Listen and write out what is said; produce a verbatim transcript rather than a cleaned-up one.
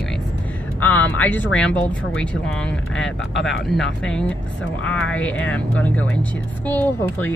Anyways, um, I just rambled for way too long about nothing. So I am gonna go into the school. Hopefully.